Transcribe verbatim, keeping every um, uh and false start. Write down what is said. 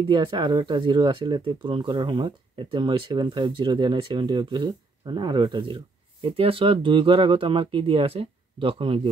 দিয়া আছে? আৰু এটা জিৰ' আছিলে ইয়াতে পূৰণ কৰাৰ সময়ত। ইয়াতে মই seven five zero দিয়া নাই, ছেভেণ্টি ফাইভ দিছোঁ, মানে আৰু এটা জিৰ'। এতিয়া চোৱা, দুই ঘৰ আগত আমাৰ কি দিয়া আছে? দশমিক।